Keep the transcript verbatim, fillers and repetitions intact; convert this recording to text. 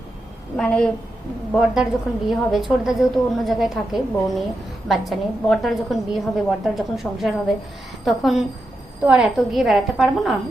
মানে বড়দার যখন বিয়ে হবে, ছোটদা যেহেতু অন্য জায়গায় থাকে বউ নিয়ে বাচ্চা নিয়ে, বড়দার যখন বিয়ে হবে, বড়দার যখন সংসার হবে, তখন তো আর এত গিয়ে বেড়াতে পারবো না।